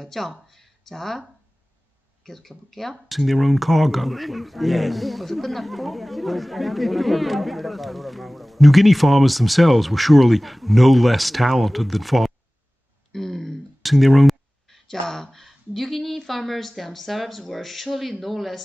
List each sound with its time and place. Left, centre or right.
0.0 s speech: centre
2.2 s speech: centre
13.1 s a sound: centre
14.9 s speech: centre
15.3 s speech: centre